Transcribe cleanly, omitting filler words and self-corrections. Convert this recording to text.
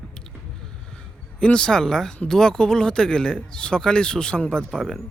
ইনশাআল্লাহ দোয়া কবুল হতে গেলে সকালেই সুসংবাদ পাবেন।